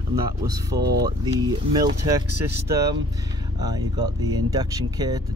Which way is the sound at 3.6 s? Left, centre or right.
Centre.